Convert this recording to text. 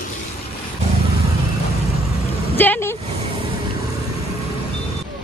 Jenny.